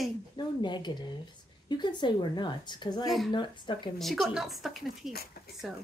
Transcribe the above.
No negatives. You can say we're nuts, because I have nuts stuck in my teeth. She got nuts stuck in her teeth, so.